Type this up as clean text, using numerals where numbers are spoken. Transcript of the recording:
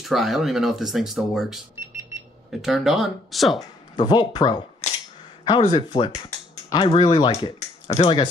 Try. I don't even know if this thing still works. It turned on. So, the VaultPro. How does it flip? I really like it. I feel like I